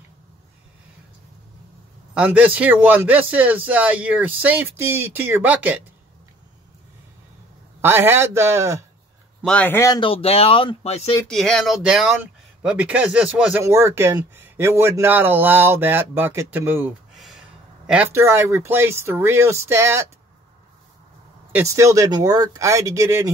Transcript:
On this here one, this is your safety to your bucket. I had my handle down, my safety handle down, but because this wasn't working, it would not allow that bucket to move. After I replaced the rheostat, it still didn't work. I had to get in